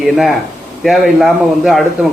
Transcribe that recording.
என்ன தேவையில்லாமல் வந்து அடுத்தவன்.